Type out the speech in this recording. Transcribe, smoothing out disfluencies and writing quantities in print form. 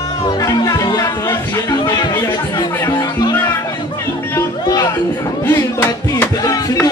Real bad people, them should know.